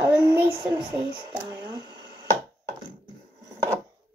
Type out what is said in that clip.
Ale nejsem si jistá, jo.